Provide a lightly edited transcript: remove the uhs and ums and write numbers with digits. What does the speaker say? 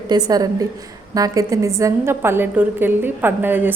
పెట్టేశారండి. నాకైతే నిజంగా పల్లెటూరుకి వెళ్ళి పండగ.